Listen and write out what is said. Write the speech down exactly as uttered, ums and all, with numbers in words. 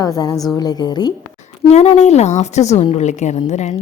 അവസാനം സൂവിൽ കയറി. ഞാനാണെങ്കിൽ ലാസ്റ്റ് സൂവിന്റെ ഉള്ളിൽ കയറുന്നത്. രണ്ട്.